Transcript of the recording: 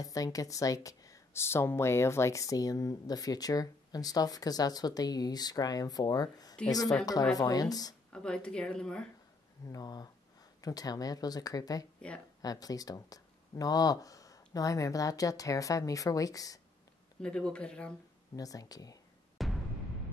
I think it's like some way of like seeing the future and stuff, because that's what they use scrying for. Do you is for remember my poem clairvoyance. about the girl in the mirror? No, don't tell me it was a creepy. Yeah. Please don't. No, no, I remember that. That terrified me for weeks. Maybe we'll put it on. No, thank you.